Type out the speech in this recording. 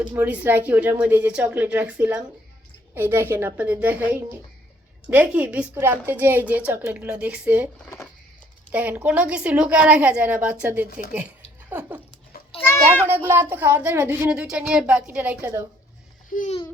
মরিচ রাখি, ওটার মধ্যে এই যে চকলেট রাখছিলাম, এই দেখেন আপনাদের দেখাই। দেখি বিস্কুট আনতে যে এই যে চকলেটগুলো দেখছে, দেখেন কোনো কিছু লুকায় রাখা যায় না বাচ্চাদের থেকে। এখন এগুলো আর তো খাওয়ার দরকার না, দুজনে দুইটা নিয়ে বাকিটা রেখে দাও।